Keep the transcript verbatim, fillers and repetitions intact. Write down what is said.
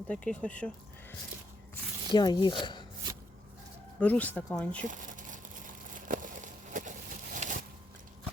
Таких ось. Я їх беру стаканчик.